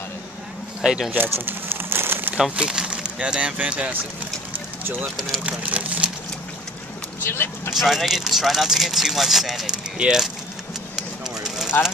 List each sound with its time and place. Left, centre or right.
0.8 s speech: centre
1.1 s crumpling: right
2.5 s speech: centre
5.4 s speech: right
7.2 s speech: left
7.7 s speech: centre
9.9 s speech: centre
11.0 s vehicle: centre